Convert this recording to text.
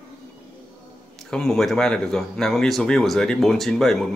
Không, mùng 10 tháng 3 là được rồi. Nào con ghi số view ở dưới đi, 49711.